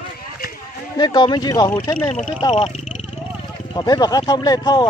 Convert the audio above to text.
Nej kos me ntsis kom hum tsheb me mus xwb tau os. Kom peb rov qab thauj nplej thauj.